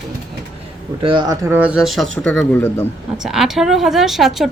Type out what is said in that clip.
ওটা 18,700 টাকা গোল্ডের দাম। আচ্ছা, 18,700।